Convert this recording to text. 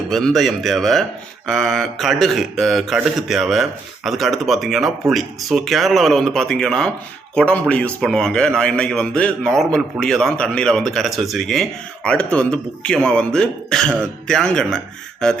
வெந்தயம் தேவை, கடுகு தேவை. அதுக்கு அடுத்து பார்த்தீங்கன்னா புளி. ஸோ கேரளாவில் வந்து பார்த்தீங்கன்னா கொடம்புளி யூஸ் பண்ணுவாங்க. நான் இன்றைக்கி வந்து நார்மல் புளியை தான் தண்ணியில் வந்து கரைச்சி வச்சுருக்கேன். அடுத்து வந்து முக்கியமாக வந்து தேங்காய் எண்ணெய்.